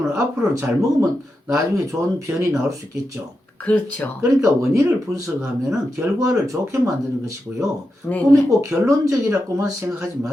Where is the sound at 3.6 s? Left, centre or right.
Centre.